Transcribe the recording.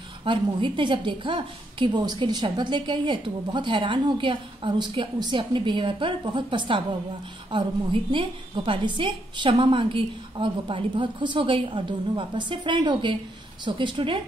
और मोहित ने जब देखा कि वो उसके लिए शरबत लेके आई है तो वो बहुत हैरान हो गया और उसे अपने बिहेवियर पर बहुत पछतावा हुआ और मोहित ने गोपाली से क्षमा मांगी और गोपाली बहुत खुश हो गई और दोनों वापस से फ्रेंड हो गए। So okay student.